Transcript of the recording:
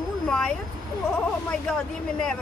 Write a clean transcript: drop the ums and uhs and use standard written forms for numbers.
Mun majet, oh my God, jemi neve.